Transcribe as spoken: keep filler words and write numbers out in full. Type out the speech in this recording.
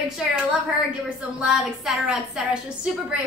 Sure to love her, give her some love, et cetera, et cetera. She was super brave.